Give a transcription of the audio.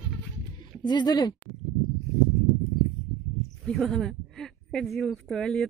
Звездулюнь. Милана ходила в туалет.